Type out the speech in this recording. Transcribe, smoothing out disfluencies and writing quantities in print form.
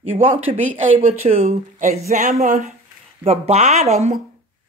You want to be able to examine the bottom.